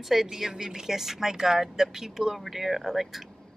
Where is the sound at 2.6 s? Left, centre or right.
Centre.